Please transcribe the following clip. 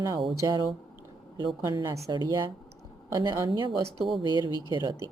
ઓજારો, લોખંડના સળિયા અને અન્ય વસ્તુઓ વેરવિખેર હતી.